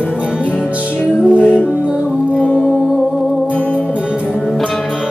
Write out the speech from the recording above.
Meet you in the morning.